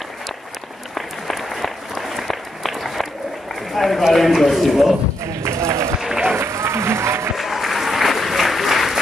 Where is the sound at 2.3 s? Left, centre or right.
Centre.